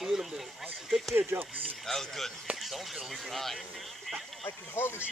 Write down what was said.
See you in the morning. Take care, Joe. That was good. Someone's gonna lose an eye. I can hardly see.